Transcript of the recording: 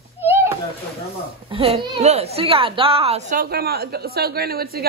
Look, she got a dollhouse. Show grandma, show granny what you got.